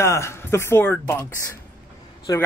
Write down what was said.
The forward bunks. So we've